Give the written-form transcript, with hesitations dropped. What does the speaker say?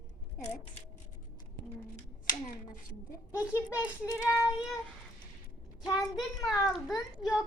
Evet. Sen anlat şimdi. Peki 5 lirayı kendin mi aldın yoksa?